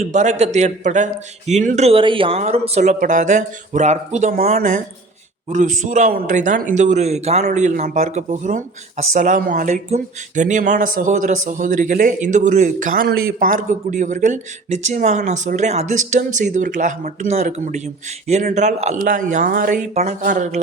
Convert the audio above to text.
பரக்கத் ஏற்பட இன்று வரை யாரும் சொல்லப்படாத ஒரு அற்புதமான ஒரு சூரா ஒன்றை தான் இந்த ஒரு காணொளியில் நாம் பார்க்க போகிறோம். அஸ்ஸலாமு அலைக்கும். கண்ணியமான சகோதர சகோதரிகளே, இந்த ஒரு காணொளியை பார்க்கக்கூடியவர்கள் நிச்சயமாக நான் சொல்கிறேன், அதிர்ஷ்டம் செய்தவர்களாக மட்டும்தான் இருக்க முடியும். ஏனென்றால் அல்லாஹ் யாரை பணக்காரர்களாக